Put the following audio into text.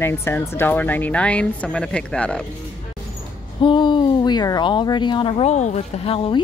$1.99, so I'm going to pick that up. Oh, we are already on a roll with the Halloween.